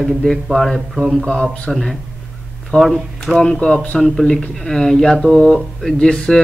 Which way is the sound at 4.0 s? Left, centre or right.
Centre.